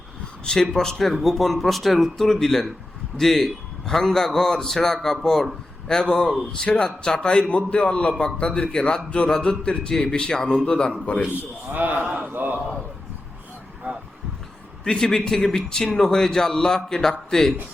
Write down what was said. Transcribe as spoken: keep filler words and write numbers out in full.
সেই প্রশ্নের গোপন প্রশ্নের উত্তর দিলেন যে ভাঙ্গা ঘর, ছেঁড়া কাপড় এবং ছেঁড়া চাটাইয়ের মধ্যে আল্লাহ পাক তাদেরকে রাজ্য রাজত্বের চেয়ে বেশি আনন্দ দান করেন। পৃথিবী থেকে বিচ্ছিন্ন হয়ে যে আল্লাহকে ডাকতে।